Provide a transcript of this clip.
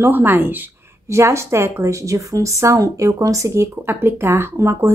Normais. Já as teclas de função, eu consegui aplicar uma cor.